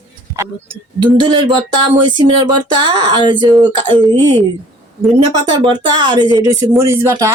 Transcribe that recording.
দুন্দুলের ভর্তা, মহিষিমরার ভর্তা, আর ওই যে ধনিয়া পাতার ভর্তা, আর এই যে এটা হচ্ছে মরিচ বাটা।